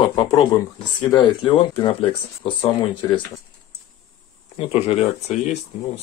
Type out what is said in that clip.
Попробуем, съедает ли он пеноплекс. Вот самому интересно. Ну, тоже реакция есть, но